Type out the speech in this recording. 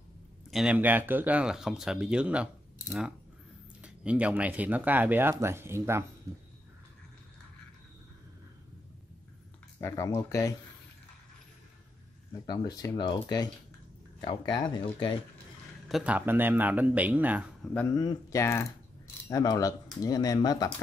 Anh em ra cước đó là không sợ bị dướng đâu. Đó. Những dòng này thì nó có ABS này, yên tâm. Hoạt động ok, hoạt động được xem là ok. Cẩu cá thì ok, thích hợp anh em nào đánh biển nè, đánh cha, đánh bạo lực, những anh em mới tập.